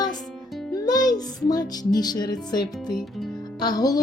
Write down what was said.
Найсмачніші рецепти. А головне,